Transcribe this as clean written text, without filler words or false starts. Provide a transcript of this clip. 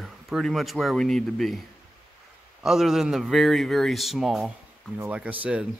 Pretty much where we need to be. Other than the very, very small, you know, like I said,